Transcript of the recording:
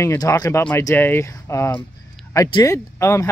And talking about my day. I did.